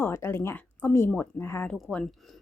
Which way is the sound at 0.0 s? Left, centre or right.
Left.